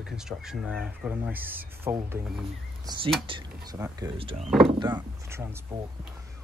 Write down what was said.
The construction there, I've got a nice folding seat, so that goes down like that for transport.